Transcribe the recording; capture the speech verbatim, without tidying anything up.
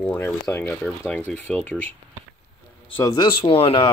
Pouring everything up, everything through filters. So this one I